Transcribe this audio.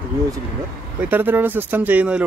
ഉപയോഗിച്ചിരിക്കുന്നത്. അപ്പോൾ ഇത്തരത്തിലുള്ള സിസ്റ്റം ചെയ്യുന്നതിലൂടെ.